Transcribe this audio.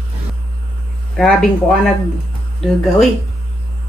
Grabing ko anag duga uy.